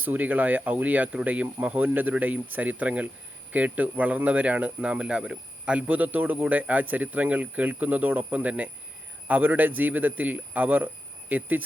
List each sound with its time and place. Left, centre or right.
0.0 s speech: right; by 5.7 s centre
5.7 s speech: right